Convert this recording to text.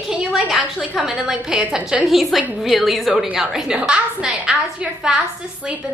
Can you actually come in and pay attention? He's really zoning out right now. Last night, as you're fast asleep in